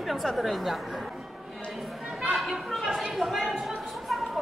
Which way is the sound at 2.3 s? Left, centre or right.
Centre.